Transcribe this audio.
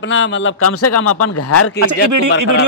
अपना मतलब कम से कम अपन घर के इज्जत को बरकरार। अच्छा, ई वीडियो।